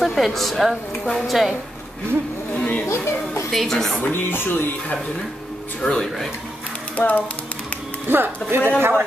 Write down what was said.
Slippage of little J. They just. When do you usually have dinner? It's early, right? Well, the plan was.